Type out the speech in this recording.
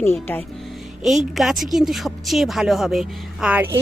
এটায় এই গাছ কিন্তু সবচেয়ে ভালো হবে। আর এই